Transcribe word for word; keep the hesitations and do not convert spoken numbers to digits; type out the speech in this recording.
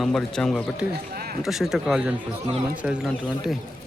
Number ఇచ్చాము కాబట్టి interest అయితే కాల్ చేయండి ఫ్రెండ్స్. మరి మంచి సైజులో ఉన్నటువంటి.